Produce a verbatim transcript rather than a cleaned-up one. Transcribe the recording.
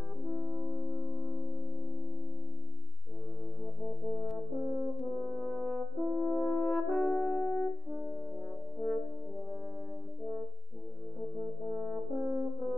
(no speech)